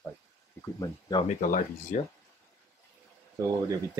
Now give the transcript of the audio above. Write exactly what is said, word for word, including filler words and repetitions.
like equipment that will make your life easier. So they'll be